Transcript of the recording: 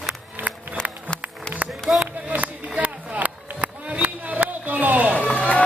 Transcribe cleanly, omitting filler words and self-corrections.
Seconda classificata Marina Rotolo.